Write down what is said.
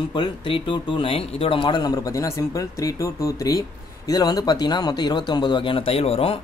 Simple 3229. இதோட model number பார்த்தீங்கன்னா simple 3223. இதில் வந்து பார்த்தீங்கன்னா மொத்தம் 29 வகையான தையல் வரும்.